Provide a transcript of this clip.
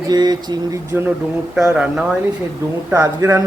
যে চিংড়ির জন্য ডুমুরটা রান্না হয়নি, সেই ডুমুরটা আজকে রান্না।